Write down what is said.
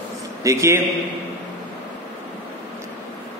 देखिए।